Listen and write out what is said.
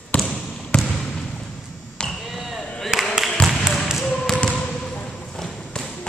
Yeah. There you go.